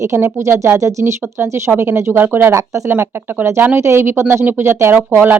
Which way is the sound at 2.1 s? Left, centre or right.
Right.